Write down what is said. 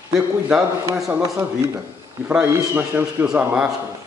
Ter cuidado com essa nossa vida. E para isso nós temos que usar máscaras.